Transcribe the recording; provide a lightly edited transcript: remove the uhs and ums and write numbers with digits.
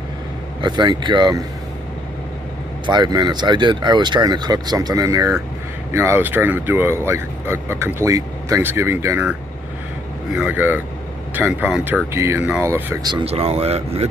I think 5 minutes. I was trying to cook something in there. You know, I was trying to do a complete Thanksgiving dinner, you know, like a 10-pound turkey and all the fixings and all that. And it